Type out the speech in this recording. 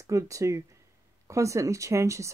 It's good to constantly change the